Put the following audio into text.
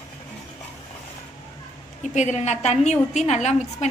இப்போ இதில் நான் தண்ணி ஊற்றி நல்லா மிக்ஸ் பண்ணி.